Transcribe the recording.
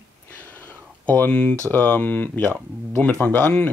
Und ja, womit fangen wir an?